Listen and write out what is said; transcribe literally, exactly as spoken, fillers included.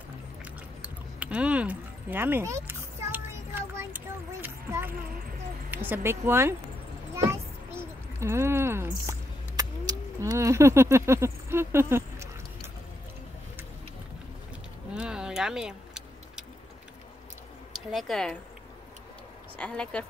Mmm, yummy. It's a big one. Yes, big. Mmm. Mmm. Mmm, yummy. Lekker. Is echt lekker.